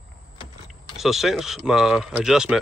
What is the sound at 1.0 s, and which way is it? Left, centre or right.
Speech, centre.